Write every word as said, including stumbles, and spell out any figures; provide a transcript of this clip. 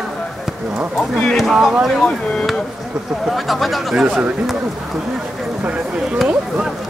Aha. Mávali. Takže se taky někam chodíš? My?